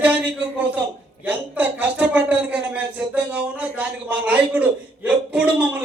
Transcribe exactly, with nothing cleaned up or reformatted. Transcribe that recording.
ప్రజానీకం కోసం ఎంత కష్టపడటానికైనా మేము సిద్ధంగా ఉన్నా. దానికి మా నాయకుడు ఎప్పుడు మమ్మల్ని.